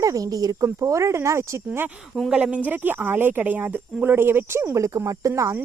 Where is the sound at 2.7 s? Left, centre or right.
Right.